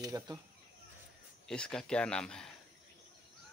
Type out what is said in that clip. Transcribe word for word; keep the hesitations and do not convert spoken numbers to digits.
तो इसका क्या नाम है?